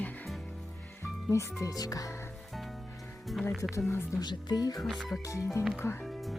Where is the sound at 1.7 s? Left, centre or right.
Left.